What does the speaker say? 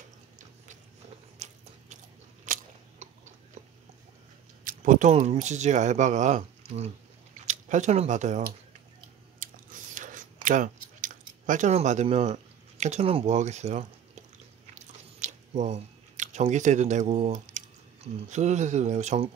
보통 임시직 알바가 8,000원 받아요. 자, 8,000원 받으면 8,000원 뭐 하겠어요? 뭐 전기세도 내고, 수도세도 내고,